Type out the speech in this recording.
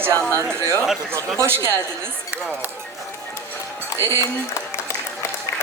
Heyecanlandırıyor. Hoş geldiniz.